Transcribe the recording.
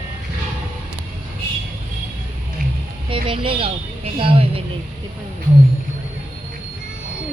हे वेल्हे गाव, हे गाव आहे वेल्हे, ते पण.